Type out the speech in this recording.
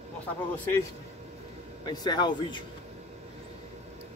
Vou mostrar pra vocês, pra encerrar o vídeo.